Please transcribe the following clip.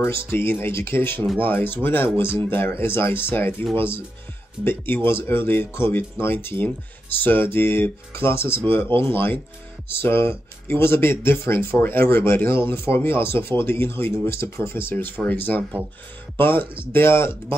University in education wise, when I was in there, as I said, it was early COVID-19, so the classes were online. So it was a bit different for everybody, not only for me, also for the Inha University professors, for example. But